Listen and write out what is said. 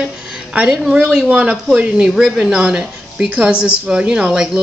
I didn't really want to put any ribbon on it because it's for, you know, like little